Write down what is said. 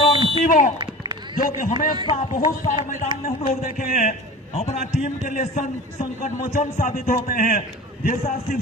और शिव जो कि हमेशा बहुत सारे मैदान में हम लोग देखे हैं अपना टीम के लिए संकट मोचन साबित होते हैं। जैसा शिव।